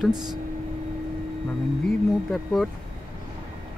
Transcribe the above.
But when we move backward,